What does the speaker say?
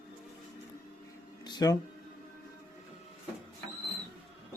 Все.